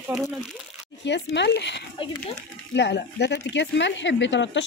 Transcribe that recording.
المكرونه دي اكياس ملح. أجيب ده؟ لا لا، ده 3 اكياس ملح ب 13.